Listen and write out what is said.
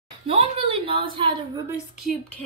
No one really knows how the Rubik's Cube came.